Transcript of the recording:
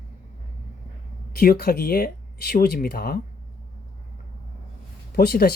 기억하기에 쉬워집니다. 보시다시피.